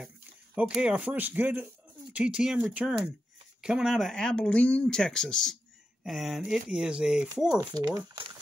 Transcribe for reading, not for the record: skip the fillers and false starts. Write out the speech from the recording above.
Okay, our first good TTM return coming out of Abilene, Texas. And it is a 404.